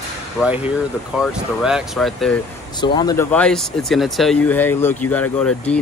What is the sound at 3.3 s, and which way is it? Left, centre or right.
Speech, centre.